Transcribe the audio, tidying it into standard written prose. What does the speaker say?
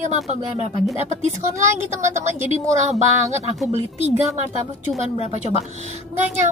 Pembelian berapa lagi dapat diskon lagi teman-teman. Jadi murah banget. Aku beli 3 martabak cuman berapa coba? Nggak nyampe.